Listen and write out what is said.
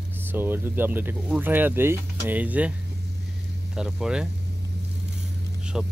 So যদি আমরা এটাকে উল্টাইয়া দেই, এই যে, তারপরে সব।